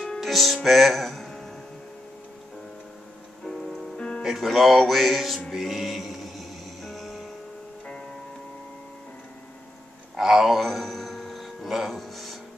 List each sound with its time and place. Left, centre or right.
0.2 s music: centre
3.4 s music: centre
4.2 s speech: centre
5.5 s music: centre
10.1 s a sound: centre
11.9 s music: centre